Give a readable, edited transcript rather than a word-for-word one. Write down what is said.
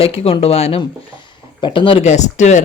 കൊണ്ടുപോകാനും പെട്ടെന്നൊരു ഗസ്റ്റ്.